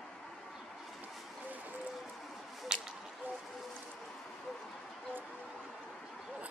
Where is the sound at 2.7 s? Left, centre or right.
Centre.